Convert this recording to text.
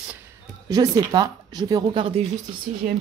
Je sais pas. Je vais regarder juste ici. J'ai un